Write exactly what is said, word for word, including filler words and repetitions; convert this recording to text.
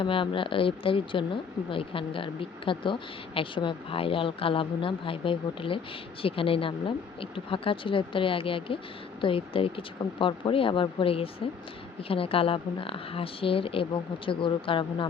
আমরা ইফতারির জন্য এখানকার বিখ্যাত একসময় ভাইরাল কালাভুনা ভাই ভাই হোটেলে সেখানেই নামলাম। একটু ফাঁকা ছিল ইফতারের আগে আগে, তো ইফতারি কিছুক্ষণ পরপরই আবার ভরে গেছে। এখানে কালাভুনা হাঁসের এবং হচ্ছে গরুর কালাভুনা।